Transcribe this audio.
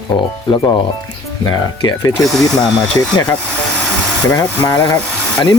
ออกแล้วก็ นะแกะ pressure switch มาเช็คเนี่ยครับ เห็นไหมครับมาแล้วครับ อันนี้